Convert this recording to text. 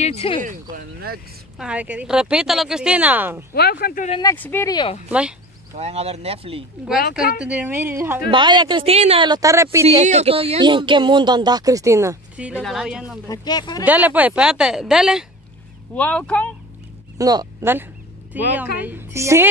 You too. Ay, ¿qué dijo? Repítalo, Cristina. Welcome to the next video. Bye. Vayan a ver Netflix. Welcome to the video. Vaya, Cristina, lo está repitiendo. Sí, yo estoy oyendo, ¿Y en qué mundo andás, Cristina? Sí, lo estoy oyendo, hombre. Dale, pues, espérate, dale. Welcome. No, dale. Sí, hombre. Sí.